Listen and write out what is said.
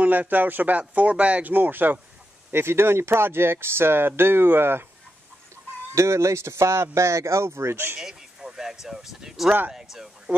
Left over, so about 4 bags more. So if you're doing your projects, do at least a 5 bag overage. They gave you 4 bags over, so do 10 bags over.